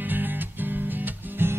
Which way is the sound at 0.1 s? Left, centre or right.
Right.